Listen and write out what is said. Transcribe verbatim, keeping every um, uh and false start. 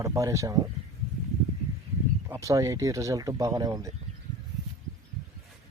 పారేసాము. అప్సా eighty result బాగానే ఉంది.